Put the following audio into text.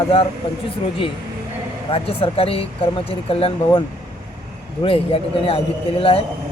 2025 रोजी राज्य सरकारी कर्मचारी कल्याण भवन, धुळे या ठिकाणी आयोजित केलेला आहे.